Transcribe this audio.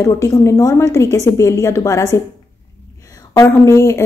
रोटी को हमने नॉर्मल तरीके से बेल लिया दोबारा से और हमने